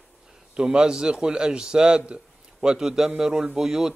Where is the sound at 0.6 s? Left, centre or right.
Centre.